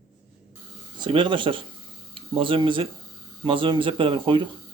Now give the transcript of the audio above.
Sevgili arkadaşlar, malzememizi hep beraber koyduk.